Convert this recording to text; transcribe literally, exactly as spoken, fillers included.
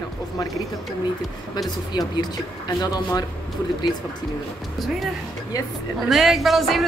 Of margarita komen eten met een Sofia biertje. En dat dan maar voor de prijs van tien euro. Dat is weinig. Yes. Oh nee, ik ben al.